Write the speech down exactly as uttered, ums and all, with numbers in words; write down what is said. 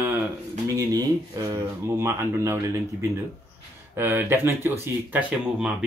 Mi ngi nii, mouvement Àndu Nawle leen ci bind. Def nañ ci aussi cachet mouvement bi.